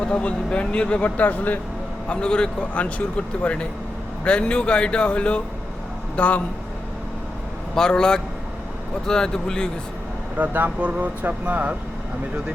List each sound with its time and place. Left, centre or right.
0.0 s speech: centre
2.0 s speech: centre
7.8 s speech: centre
10.3 s speech: right